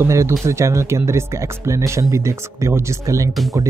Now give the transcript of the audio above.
तो मेरे दूसरे चैनल के अंदर इसका एक्सप्लेनेशन भी देख सकते हो, जिसका लिंक तुमको।